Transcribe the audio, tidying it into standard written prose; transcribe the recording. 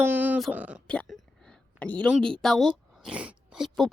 송편. 아니, 이런 게 있다고? 다시 뽑.